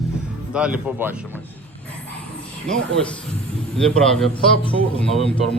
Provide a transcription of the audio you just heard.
Далі побачимось. Ну ось, зібрав я цапфу з новим тормозом.